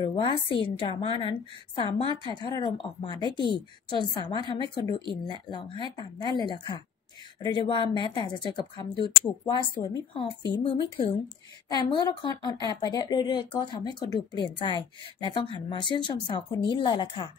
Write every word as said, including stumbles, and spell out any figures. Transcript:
รือว่าซีนดราม่านั้นสามารถถ่ายทอดอารมณ์ออกมาได้ดี จนสามารถทำให้คนดูอินและร้องไห้ตามได้เลยล่ะค่ะ เรียกได้ว่าแม้แต่จะเจอกับคำดูถูกว่าสวยไม่พอฝีมือไม่ถึง แต่เมื่อละครออนแอร์ไปได้เรื่อยๆ ก็ทำให้คนดูเปลี่ยนใจ และต้องหันมาชื่นชมสาวคนนี้เลยล่ะค่ะ